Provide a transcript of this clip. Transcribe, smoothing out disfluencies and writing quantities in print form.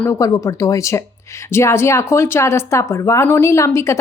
કરવો પડતો હોય છે, જે આજે આખોલ ચાર રસ્તા પર વાહનોની લાંબી કતાર.